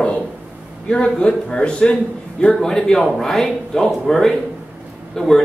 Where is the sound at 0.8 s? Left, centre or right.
Centre.